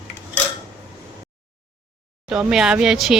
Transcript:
તો અમે આવ્યા છીએ.